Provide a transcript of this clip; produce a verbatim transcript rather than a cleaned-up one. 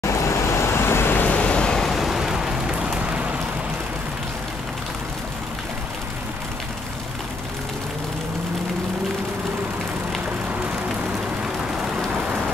(no speech)